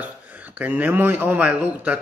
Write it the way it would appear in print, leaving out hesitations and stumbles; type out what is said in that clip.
Kaj nemoj ovaj luk da.